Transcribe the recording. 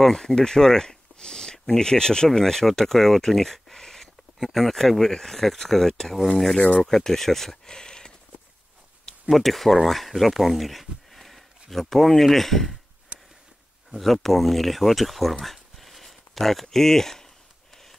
Бельфлеры, у них есть особенность, вот такая вот у них, она как бы, как сказать, вон у меня левая рука трясется. Вот их форма, запомнили. Запомнили, запомнили, вот их форма. Так, и